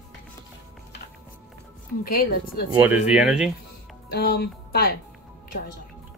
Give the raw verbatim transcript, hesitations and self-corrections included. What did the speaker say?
Okay, let's, let's. What is the energy? Um, fire. Charizard.